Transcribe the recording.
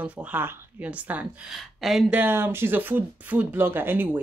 For her, you understand? And she's a food blogger anyway.